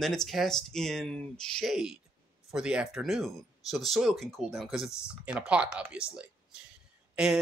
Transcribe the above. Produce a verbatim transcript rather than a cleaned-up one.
Then it's cast in shade for the afternoon, so the soil can cool down 'cause it's in a pot, obviously. And